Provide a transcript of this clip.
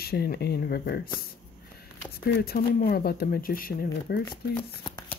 In reverse. Spirit, tell me more about the Magician in reverse, please.